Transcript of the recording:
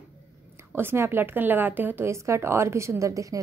उसमें आप लटकन लगाते हो तो स्कर्ट और भी सुंदर दिखने।